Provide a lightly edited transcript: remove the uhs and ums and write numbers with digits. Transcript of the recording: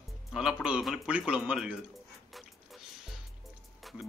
நல்லா போட்டு ஒரு மாதிரி புளிக்குழம்பு மாதிரி இருக்குது. இந்த.